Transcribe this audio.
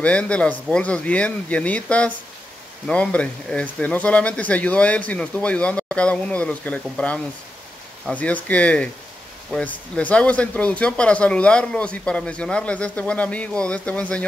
Vende las bolsas bien llenitas. No, hombre, no solamente se ayudó a él, sino estuvo ayudando a cada uno de los que le compramos. Así es que, pues, les hago esta introducción para saludarlos y para mencionarles de este buen amigo, de este buen señor.